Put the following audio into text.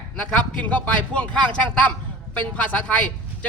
นะครับ พิมพ์เข้าไปพ่วงข้างช่างตั้มเป็นภาษาไทย